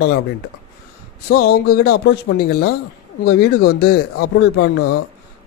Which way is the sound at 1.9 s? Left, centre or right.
Left.